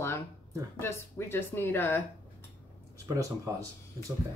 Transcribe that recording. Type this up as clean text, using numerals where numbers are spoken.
Long. Yeah. We just need a... Just put us on pause. It's okay.